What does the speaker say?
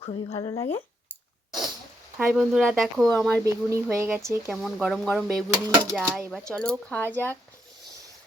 খুবই ভালো লাগে। হাই বন্ধুরা, দেখো আমার বেগুনি হয়ে গেছে, কেমন গরম গরম বেগুনি যায়। এবার চলো খাওয়া যাক।